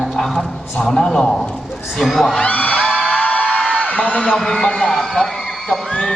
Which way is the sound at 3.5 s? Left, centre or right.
Left.